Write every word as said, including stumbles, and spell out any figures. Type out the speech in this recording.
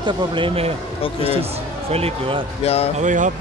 Probleme, Okay. das ist völlig klar. Ja. Aber ich habe